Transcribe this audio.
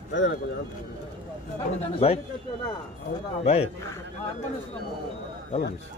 Bye bye.